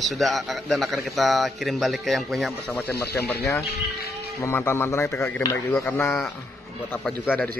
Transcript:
Sudah dan akan kita kirim balik ke yang punya bersama chamber-chambernya. Mantan-mantannya kita kirim balik juga karena buat apa juga ada di sini.